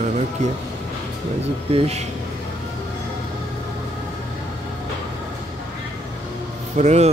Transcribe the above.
Aqui, mais o peixe. Frango.